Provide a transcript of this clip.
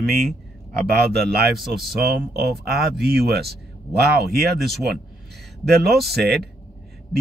Me about the lives of some of our viewers. Wow, hear this one. The Lord said,